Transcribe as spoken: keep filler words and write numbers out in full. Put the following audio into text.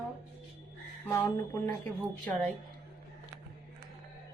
মা অন্নপূর্ণাকে ভোগ চড়াই।